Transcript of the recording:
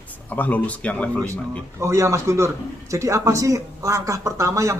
Apa lulus yang level 5 gitu. Oh iya Mas Guntur. Jadi apa sih langkah pertama yang